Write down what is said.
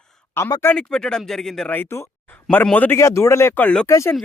అమ్మకానికి పెట్టడం జరిగింది రైతు. మరి మొదటిగా దూడల యొక్క లొకేషన్.